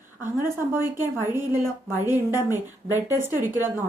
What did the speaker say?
അങ്ങനെ സംഭവിക്കാൻ വഴിയില്ലല്ലോ. വഴിയുണ്ടമ്മേ, blood test ഒരിക്കലും.